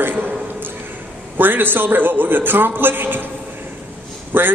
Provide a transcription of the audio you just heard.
We're here to celebrate what we've accomplished. We're here